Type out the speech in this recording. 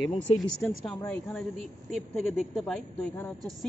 এবং সেই ডিস্টেন্সটা আমরা এখানে যদি টেপ থেকে দেখতে পাই, তো এখানে হচ্ছে।